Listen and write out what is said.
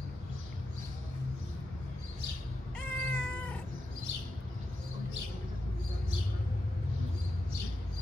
(no speech)